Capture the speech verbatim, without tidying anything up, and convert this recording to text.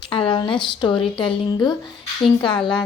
అలానే story telling, ఇంకా అలా.